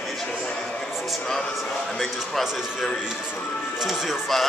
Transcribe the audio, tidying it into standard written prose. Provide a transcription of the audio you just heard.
Get you one of these beautiful Sonatas and make this process very easy for you. 205.